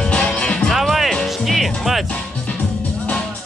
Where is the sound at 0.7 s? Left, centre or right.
Centre.